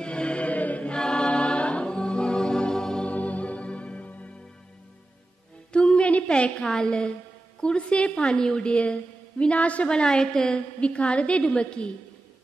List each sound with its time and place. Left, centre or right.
0.0 s chant: left
0.9 s music: centre
3.1 s music: left
5.7 s a sound: centre
7.6 s a woman's voice: left